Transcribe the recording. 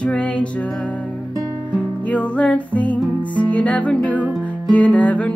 Stranger. You'll learn things you never knew, you never